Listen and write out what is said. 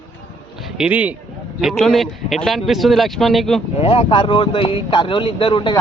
ఇది ఎట్లుంది, ఎట్లా అనిపిస్తుంది లక్ష్మణ్ నీకు? ఏ కర్రోళ్ళు, ఈ కర్రోళ్ళు ఇద్దరు ఉంటే.